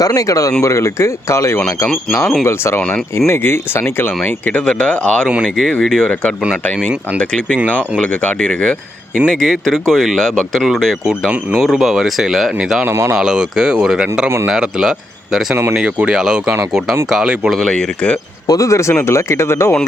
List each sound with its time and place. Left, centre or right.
0.0 s speech: left
0.6 s speech: left
4.6 s speech: centre
12.9 s speech: right
13.1 s speech: centre
15.7 s speech: centre
17.7 s speech: centre
18.4 s speech: left